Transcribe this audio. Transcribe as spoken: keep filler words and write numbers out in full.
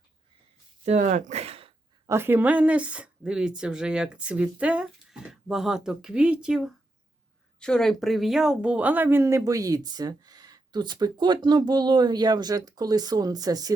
Так, Ахіменес, дивіться вже, як цвіте, багато квітів. Вчора й прив'яв був, але він не боїться. Тут спекотно було, я вже коли сонце сідало,